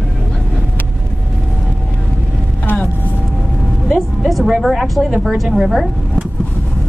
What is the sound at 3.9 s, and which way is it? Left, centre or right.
A woman's voice, centre.